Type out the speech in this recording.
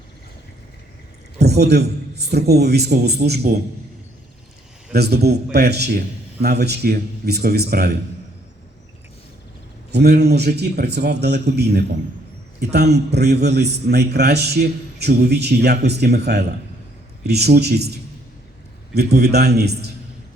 Проходив строкову військову службу, де здобув перші навички в військовій справі. В мирному житті працював далекобійником, і там проявились найкращі чоловічі якості Михайла: рішучість, відповідальність.